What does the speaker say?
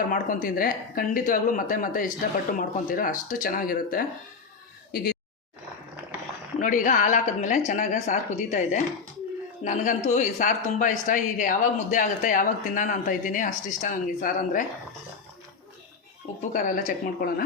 ಮಾಡ್ಕೊಂಡು ತಿಂದರೆ ಖಂಡಿತವಾಗ್ಲೂ ಮತ್ತೆ ಮತ್ತೆ ಇಷ್ಟಪಟ್ಟು ಮಾಡ್ಕೊತೀರ, ಅಷ್ಟು ಚೆನ್ನಾಗಿರುತ್ತೆ. ಈಗ ನೋಡಿ, ಈಗ ಹಾಲು ಹಾಕಿದ್ಮೇಲೆ ಚೆನ್ನಾಗಿ ಸಾರು ಕುದೀತಾ ಇದೆ. ನನಗಂತೂ ಈ ಸಾರು ತುಂಬ ಇಷ್ಟ. ಈಗ ಯಾವಾಗ ಮುದ್ದೆ ಆಗುತ್ತೆ, ಯಾವಾಗ ತಿನ್ನೋಣ ಅಂತ ಇದ್ದೀನಿ, ಅಷ್ಟಿಷ್ಟ ನನಗೆ ಈ ಸಾರು ಅಂದರೆ. ಉಪ್ಪು ಖಾರ ಎಲ್ಲ ಚೆಕ್ ಮಾಡ್ಕೊಳ್ಳೋಣ.